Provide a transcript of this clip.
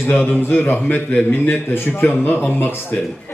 Ecdadımızı rahmetle, minnetle, şükranla anmak isterim.